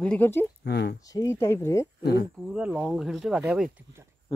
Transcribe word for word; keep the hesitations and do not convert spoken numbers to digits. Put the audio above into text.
ଭିଡ଼ି କରିଛି। ହଁ। ସେଇ ଟାଇପ୍ରେ ପୁରା ଲଙ୍ଗ ହେଡ଼ୁଟେ ବାଡ଼େଇବା ଏତିକି।